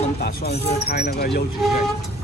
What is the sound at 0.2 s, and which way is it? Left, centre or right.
Speech, left.